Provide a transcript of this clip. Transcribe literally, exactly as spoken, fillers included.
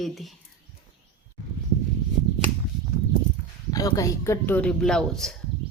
ती हो काही कटोरी ब्लाऊज.